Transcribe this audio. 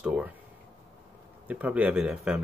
Store. They probably have it at Family.